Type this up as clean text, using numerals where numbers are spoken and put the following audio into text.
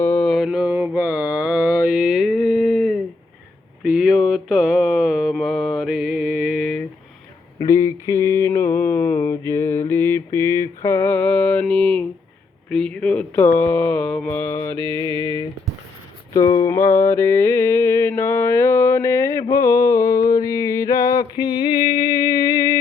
বায়ে প্রিয়তমারে, লিখিনু যে লিপিখানি প্রিয়তমারে, তোমারে নয়নে ভরি রাখি।